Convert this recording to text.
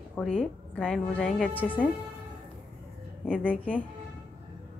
और ये ग्राइंड हो जाएंगे अच्छे से। ये देखिए।